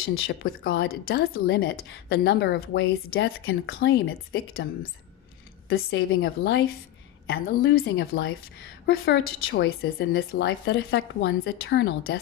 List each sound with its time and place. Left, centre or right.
0.0 s a woman's voice: left
5.7 s a woman's voice: left